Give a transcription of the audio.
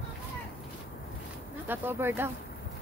Stop over daw.